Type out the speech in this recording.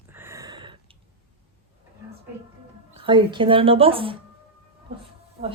Biraz bekledim. Hayır, kenarına bas. Tamam. Bas.